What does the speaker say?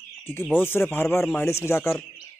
क्योंकि बहुत सारे फार्मर माइनस में जाकर।